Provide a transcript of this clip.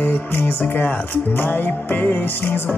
Летний закат, мои песни.